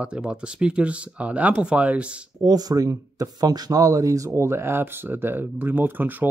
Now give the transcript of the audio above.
About the speakers, the amplifiers offering the functionalities, all the apps, the remote control.